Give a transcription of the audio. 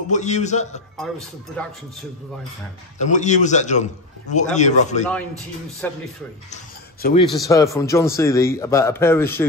What year was that? I was the production supervisor. And what year was that, John? What year, roughly? 1973. So we've just heard from John Seeley about a pair of shoes.